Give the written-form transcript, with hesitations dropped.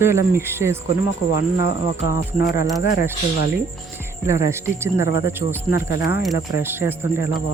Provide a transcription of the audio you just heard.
ఇలా మిక్స్ చేసుకొని ఒక half an hour అలాగా రెస్ట్ ఇవ్వాలి. ఇలా రెస్ట్ ఇచ్చిన తర్వాత చూస్తున్నారు కదా, ఇలా ప్రెస్ చేస్తుంటే ఎలా.